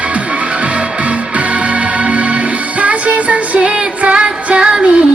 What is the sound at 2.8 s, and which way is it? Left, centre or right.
Music, right.